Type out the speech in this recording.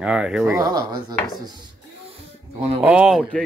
All right, here we go. Hello. This is the one. Oh,